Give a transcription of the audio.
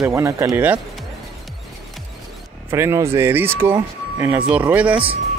De buena calidad. Frenos de disco en las dos ruedas.